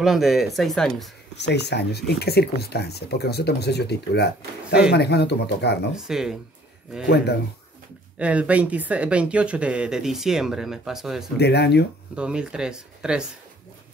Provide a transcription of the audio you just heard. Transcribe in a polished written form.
Hablando de 6 años. 6 años. ¿En qué circunstancias? Porque nosotros hemos hecho titular. Estabas manejando tu motocar, ¿no? Sí. Cuéntanos. El 26, 28 de diciembre me pasó eso. ¿Del año? 2003. 3.